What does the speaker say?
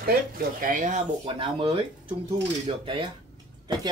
Tết được cái bộ quần áo mới, Trung thu thì được cái.